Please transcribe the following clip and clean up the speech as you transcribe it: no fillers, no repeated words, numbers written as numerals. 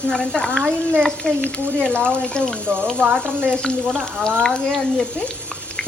అంటే ఆయిల్ వేస్తే ఈ పూరి ఎలా అయితే ఉందో వాటర్లో వేసింది కూడా అలాగే అని చెప్పి.